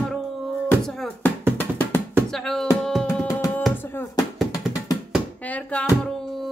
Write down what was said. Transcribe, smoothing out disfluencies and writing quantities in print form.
Maruur saxuur, saxuur, saxuur, heerka maruur.